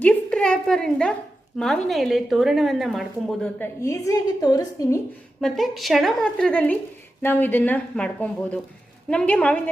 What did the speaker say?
Gift ರ್ಯಾಪರಿಂದ ಮಾವಿನ ಎಲೆ ತೋರಣವನ್ನು ಮಾಡ್ಕೊಬೋದು ಅಂತ ಈಸಿಯಾಗಿ ತೋರಿಸ್ತೀನಿ. ಮತ್ತು ಕ್ಷಣ ಮಾತ್ರದಲ್ಲಿ ನಾವು ಇದನ್ನು ಮಾಡ್ಕೊಬೋದು. ನಮಗೆ ಮಾವಿನ